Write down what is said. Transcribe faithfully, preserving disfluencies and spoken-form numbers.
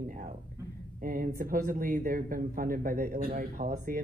Out. And supposedly they've been funded by the Illinois Policy.